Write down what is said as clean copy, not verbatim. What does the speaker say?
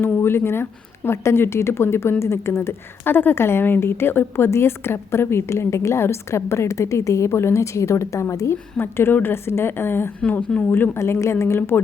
നൂലിങ്ങനെ വട്ടം ചുറ്റിയിട്ട് പൊന്തി പൊന്തി നിൽക്കുന്നത്. അതൊക്കെ കളയാൻ വേണ്ടിയിട്ട് ഒരു പുതിയ സ്ക്രബ്ബർ വീട്ടിലുണ്ടെങ്കിൽ ആ ഒരു സ്ക്രബ്ബർ എടുത്തിട്ട് ഇതേപോലെ ഒന്ന് ചെയ്ത് കൊടുത്താൽ മതി. മറ്റൊരു ഡ്രസ്സിന്റെ നൂലും അല്ലെങ്കിൽ എന്തെങ്കിലും പൊടി.